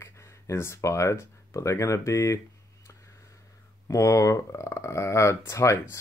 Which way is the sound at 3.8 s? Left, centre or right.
Left.